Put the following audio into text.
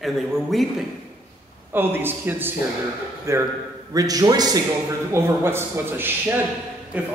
And they were weeping. Oh, these kids here, they're rejoicing over what's a shed. If